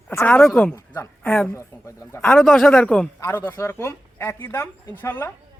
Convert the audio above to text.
আচ্ছা, আরো কম। যান, হ্যাঁ। 10,000 কম করে দিলাম, যান। আরো 10,000 কম। আরো 10,000 কম, একই দাম ইনশাল্লাহ।